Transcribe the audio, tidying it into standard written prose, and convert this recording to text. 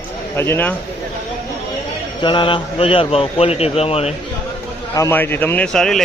આજના ચણાના બજાર ભાવ ક્વોલિટી પ્રમાણે. આ માહિતી તમને સારી લાગી.